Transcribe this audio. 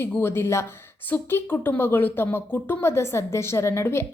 ಸಿಗುವುದಿಲ್ಲ. ಸುಖಿ ಕುಟುಂಬಗಳು ತಮ್ಮ ಕುಟುಂಬದ ಸದಸ್ಯರ ನಡುವೆ.